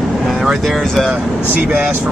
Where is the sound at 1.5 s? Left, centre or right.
Right.